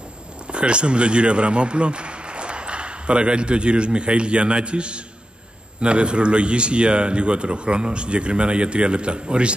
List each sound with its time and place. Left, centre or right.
0.5 s speech: right